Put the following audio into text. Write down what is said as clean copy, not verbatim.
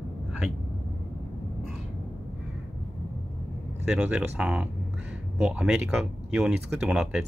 はい。003。もうアメリカ用に作ってもらったやつ。